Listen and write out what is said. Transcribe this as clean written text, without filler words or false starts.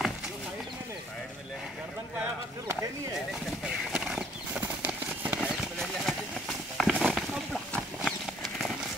जो साइड में ले, साइड में ले, गर्दन पे आया फिर रुके नहीं है। साइड में ले।